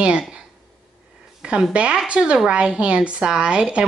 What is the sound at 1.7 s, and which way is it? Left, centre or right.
Speech, right.